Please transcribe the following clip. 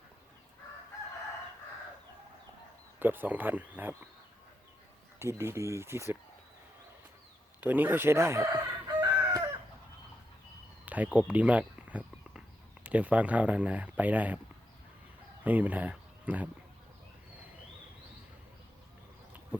เกือบ2,000นะครับ ที่ดีๆที่สุด ตัวนี้ก็ใช้ได้ครับ ไถกบดีมากครับ เจอฟางข้าวนานาไปได้ครับ ไม่มีปัญหานะครับ